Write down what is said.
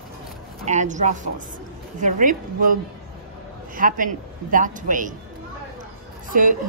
Add ruffles. The rip will happen that way. So.